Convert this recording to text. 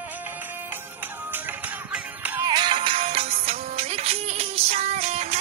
तू सोर की इशारे।